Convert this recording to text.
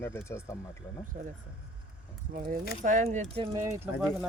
చేస్తాం మాట్లాను. సరే సార్, మాకు ఏదో సాయం చేస్తే మేము ఇట్లా పోతున్నాం.